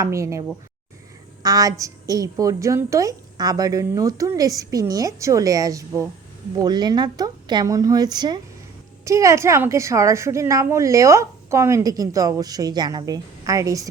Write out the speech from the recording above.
নামিয়ে নেব। আজ এই পর্যন্তই, আবারও নতুন রেসিপি নিয়ে চলে আসব। বললে না তো কেমন হয়েছে? ঠিক আছে, আমাকে সরাসরি না বললেও কমেন্টে কিন্তু অবশ্যই জানাবে। আর রেসিপি।